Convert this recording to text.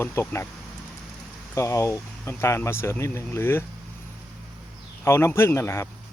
นตกหนัก ก็เอาน้ำตาลมาเสริมนิดนึงหรือ เอาน้ำผึ้งนั่นแหละครับ